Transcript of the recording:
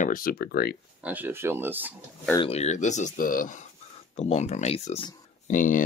Never super great. I should have shown this earlier. This is the one from Asus. And